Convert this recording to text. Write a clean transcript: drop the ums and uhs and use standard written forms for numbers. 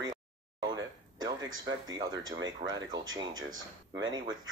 Own it. Don't expect the other to make radical changes. Many